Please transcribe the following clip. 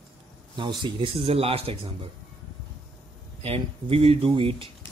Now see, this is the last example and we will do it.